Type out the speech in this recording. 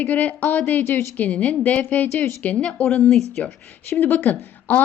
Göre ADC üçgeninin DFC üçgenine oranını istiyor. Şimdi bakın.